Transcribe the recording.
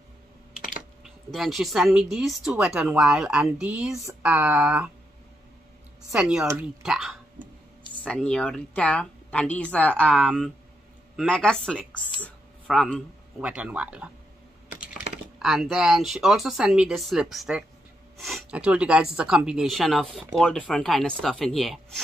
Then she sent me these two Wet n Wild, and these are Senorita. Senorita. And these are Megaslicks from Wet n Wild. And then she also sent me this lipstick. I told you guys it's a combination of all different kind of stuff in here.